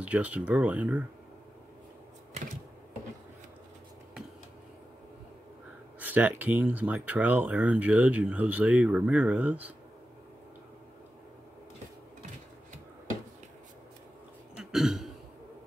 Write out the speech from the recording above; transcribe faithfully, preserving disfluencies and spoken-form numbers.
Justin Verlander. Stat Kings, Mike Trout, Aaron Judge, and Jose Ramirez.